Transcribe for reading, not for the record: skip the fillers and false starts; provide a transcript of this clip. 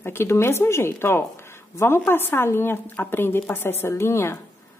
Aqui do mesmo jeito, ó. Vamos passar a linha, aprender a passar essa linha.